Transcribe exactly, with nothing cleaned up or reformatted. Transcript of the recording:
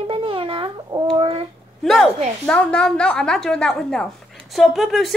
Banana or No, no, no, no, I'm not doing that one, no. So, Boo Boo.